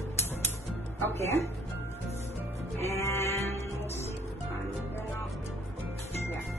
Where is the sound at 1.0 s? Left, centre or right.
Left.